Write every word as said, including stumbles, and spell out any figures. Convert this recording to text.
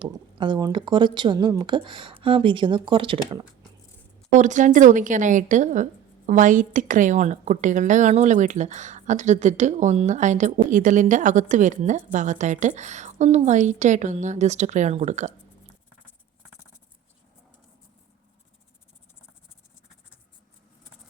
പോകും. അതുകൊണ്ട് കുറച്ചൊന്ന് നമുക്ക് ആ വീതി ഒന്ന് കുറച്ചെടുക്കണം. ഒറിജിനാലിറ്റി തോന്നിക്കാനായിട്ട് വൈറ്റ് ക്രയോൺ കുട്ടികളുടെ കാണുമല്ലോ വീട്ടിൽ, അതെടുത്തിട്ട് ഒന്ന് അതിന്റെ ഇതളിന്റെ അകത്ത് വരുന്ന ഭാഗത്തായിട്ട് ഒന്ന് വൈറ്റായിട്ടൊന്ന് ജസ്റ്റ് ക്രയോൺ കൊടുക്കുക.